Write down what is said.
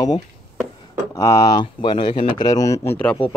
Bueno, déjenme traer un trapo.